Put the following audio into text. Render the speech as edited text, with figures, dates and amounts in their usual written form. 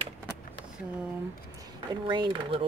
So it rained a little.